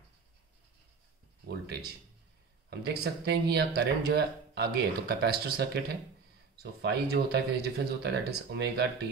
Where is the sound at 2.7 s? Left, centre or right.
Right.